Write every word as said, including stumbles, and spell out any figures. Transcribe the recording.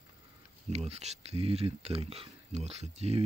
двадцать четыре, так, двадцать девять.